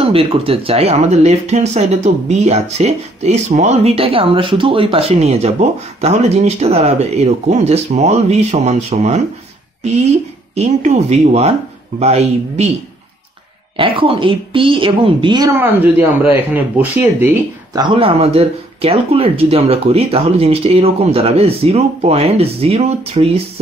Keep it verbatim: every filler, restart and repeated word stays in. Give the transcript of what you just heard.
বের করতে চাই, আমাদের লেফট হ্যান্ড সাইডে তো বি আছে, তো এই স্মল ভিটাকে আমরা শুধু ওই পাশে নিয়ে যাব। তাহলে জিনিসটা দাঁড়াবে এরকম যে স্মল ভি সমান সমান P into V one by B. এখন এই পি এবং বি এর মান যদি আমরা এখানে বসিয়ে দেই, তাহলে আমাদের ক্যালকুলেট যদি আমরা করি, তাহলে জিনিসটা এরকম দাঁড়াবে zero point zero three.